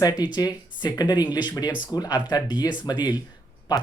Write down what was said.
सोसायटीचे secondary English medium school अर्थात DSमधील.